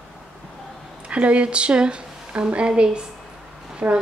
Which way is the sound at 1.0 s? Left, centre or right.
Right.